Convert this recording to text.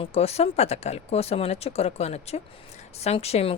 కోసం పథకాలు, కోసం అనొచ్చు, కొరకు అనొచ్చు. సంక్షేమం.